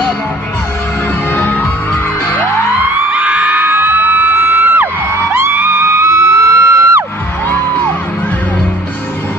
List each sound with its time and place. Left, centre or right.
1.3 s music: left
3.1 s music: right